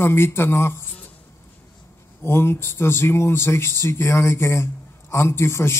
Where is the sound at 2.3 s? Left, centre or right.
Left.